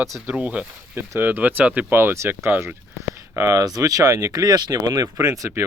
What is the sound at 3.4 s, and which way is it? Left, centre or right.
Speech, right.